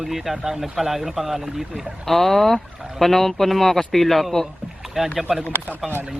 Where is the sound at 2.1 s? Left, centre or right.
Centre.